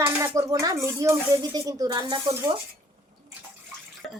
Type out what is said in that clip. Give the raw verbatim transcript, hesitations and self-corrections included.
রান্না করব না, মিডিয়াম গ্রেভিতে কিন্তু রান্না করব।